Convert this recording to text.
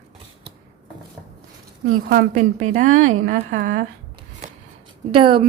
มีความเป็นไปได้นะคะ The